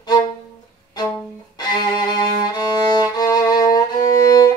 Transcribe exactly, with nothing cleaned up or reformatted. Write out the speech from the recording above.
(no speech)